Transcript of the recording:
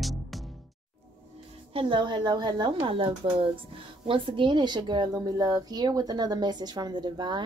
Hello, hello, hello, my love bugs. Once again, it's your girl Lumi Love here with another message from the divine.